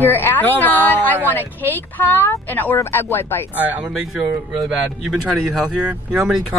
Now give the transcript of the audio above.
You're adding on, I want a cake pop and an order of egg white bites. All right, I'm going to make you feel really bad. You've been trying to eat healthier. You know how many